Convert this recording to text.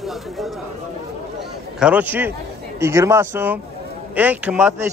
Короче, 20 so'm. Eng qimmati.